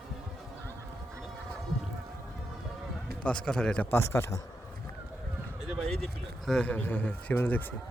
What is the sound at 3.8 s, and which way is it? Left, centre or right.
Speech, left.